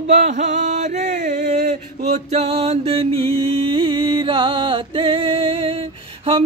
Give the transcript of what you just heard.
बहारे वो चांदनी रातें हम।